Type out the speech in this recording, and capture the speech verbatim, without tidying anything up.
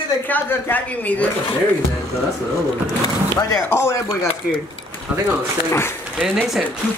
The cat's attacking me, dude. Where the berries at, though? That's what I want to do. Right there. Oh, that boy got scared. I think I was saying. And they said two.